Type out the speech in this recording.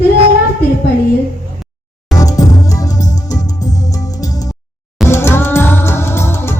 திருஅருளார் திருப்பலியில்.